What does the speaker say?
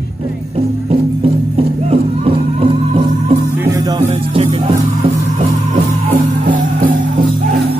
Junior adult men's chicken.